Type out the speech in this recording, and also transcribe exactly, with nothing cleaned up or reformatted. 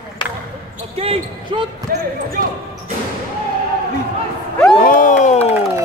Okay, shoot. Oh!